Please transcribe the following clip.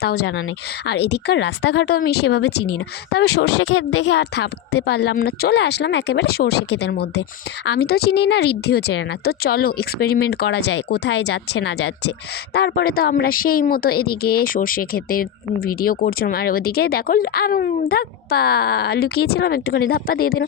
তাও জানা নেই। আর এদিককার রাস্তাঘাটও আমি সেভাবে চিনি না। তবে সর্ষে ক্ষেত দেখে আর থাকতে পারলাম না, চলে আসলাম একেবারে সর্ষে ক্ষেতের মধ্যে। আমি তো চিনি না, ঋদ্ধিও চেনে না, তো চলো এক্সপেরিমেন্ট করা যায় কোথায় যাচ্ছে না যাচ্ছে। তারপরে তো আমরা সেই মতো এদিকে সর্ষে ক্ষেতের ভিডিও করছিলাম, আর ওদিকে দেখো আমি ধাপ্পা লুকিয়েছিলাম, একটুখানি ধাপ্পা দিয়ে দিলাম।